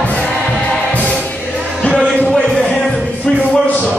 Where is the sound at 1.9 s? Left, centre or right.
Centre.